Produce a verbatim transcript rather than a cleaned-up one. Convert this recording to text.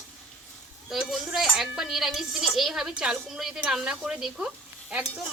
তবে বন্ধুরা, একবার নিরামিষ দিনে এইভাবে চাল কুমড়ো যদি রান্না করে দেখো, একদম।